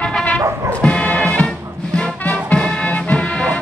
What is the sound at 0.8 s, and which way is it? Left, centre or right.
Music, centre.